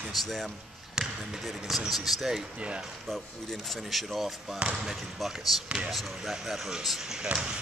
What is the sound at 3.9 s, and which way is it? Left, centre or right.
Speech, centre.